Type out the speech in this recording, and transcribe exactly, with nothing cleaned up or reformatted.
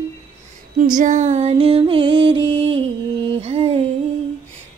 जान मेरी है।